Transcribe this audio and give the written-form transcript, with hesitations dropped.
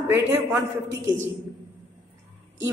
Wait है 150 kg।